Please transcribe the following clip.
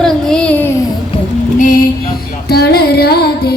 ഉറങ്ങ് പൊന്നെ തളരാതെ.